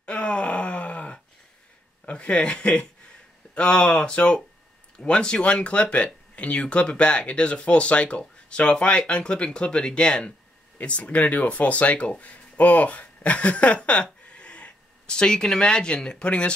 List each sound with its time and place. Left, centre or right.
0.0 s groan: left
2.0 s speech: left